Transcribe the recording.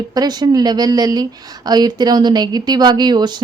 Depression ಲೆವೆಲಲ್ಲಿ ಇರ್ತೀರ, ಒಂದು ನೆಗೆಟಿವ್ ಆಗಿ ಯೋಚನೆ.